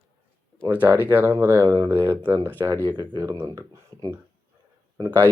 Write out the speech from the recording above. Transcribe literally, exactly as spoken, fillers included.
ചാടി കയറാൻ പറയാം, അവനോട് ദേഹത്ത് തന്നെ ചാടിയൊക്കെ കയറുന്നുണ്ട്. അവന് കൈ.